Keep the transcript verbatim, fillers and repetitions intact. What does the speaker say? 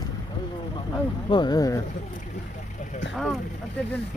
아유, 어, 예, 예. 아, 대표님.